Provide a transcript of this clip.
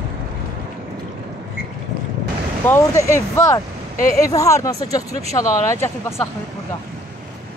Bax orada ev var. Evi hardansa götürüb şəlalə, gətirib saxlayıb burada.